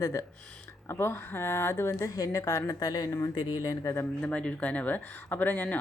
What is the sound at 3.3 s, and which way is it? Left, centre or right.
Speech, left.